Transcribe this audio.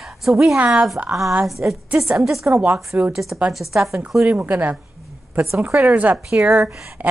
So we have, I'm just going to walk through just a bunch of stuff, including we're going to put some critters up here.